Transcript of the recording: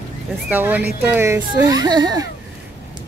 Está bonito ese.